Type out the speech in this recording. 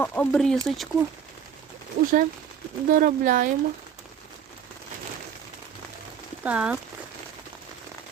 Обрізочку вже доробляємо. Так.